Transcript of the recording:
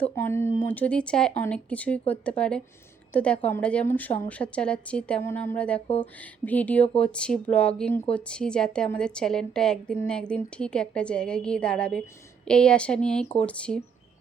তো যদি চায় অনেক কিছুই করতে পারে। তো দেখো আমরা যেমন সংসার চালাচ্ছি, তেমন আমরা দেখো ভিডিও করছি, ব্লগিং করছি, যাতে আমাদের চ্যানেলটা একদিন না একদিন ঠিক একটা জায়গায় গিয়ে দাঁড়াবে, এই আশা নিয়েই করছি।